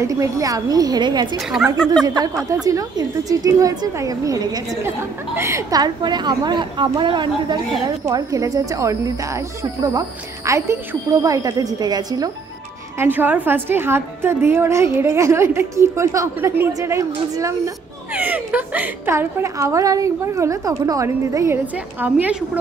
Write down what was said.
Ultimately আমি হেরে গেছি। আমার কিন্তু জেতার কথা ছিল, কিন্তু চিটিং হয়েছে, তাই আমি হেরে গেছি। তারপরে আমার আর অনিন্দিতার খেলার পর খেলেছে হচ্ছে অনিন্দিতা আর সুপ্রভা। I think Suprabha এটাতে জিতে গেছিলো। অ্যান্ড সবার ফার্স্টে হাতটা দিয়ে ওরা হেরে গেল, এটা কী হলো আমরা নিজেরাই বুঝলাম না। তারপরে আবার আরেকবার হলো, তখন অনিন্দিতাই হেরেছে। আমি আর সুপ্রভা।